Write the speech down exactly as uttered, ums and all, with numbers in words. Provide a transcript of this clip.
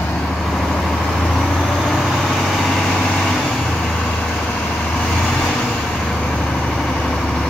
(no speech)